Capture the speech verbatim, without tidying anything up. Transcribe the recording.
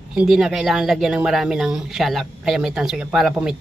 Hindi na kailangan lagyan ng marami ng shellac, kaya may tanso yan para pumit.